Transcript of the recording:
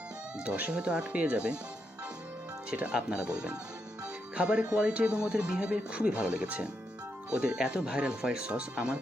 10-এ হয়তো 8 পেয়ে যাবে, সেটা আপনারা বলবেন। খাবারের কোয়ালিটি এবং ওদের বিহেভিয়ার খুবই ভালো লেগেছে। ওদের এত viral white sauce আমার।